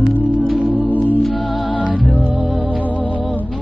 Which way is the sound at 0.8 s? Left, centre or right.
Left.